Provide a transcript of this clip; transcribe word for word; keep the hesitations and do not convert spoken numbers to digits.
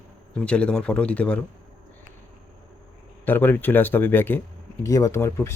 তুমি চাইলে তোমার ফটোও দিতে পারো। তারপরে চলে আসতে হবে ব্যাকে, গিয়ে আবার তোমার।